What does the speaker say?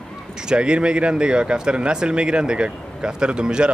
چوچگیر می‌گیرن دیگه، کفتر نسل می‌گیرن دیگه، کفتر دو مژه.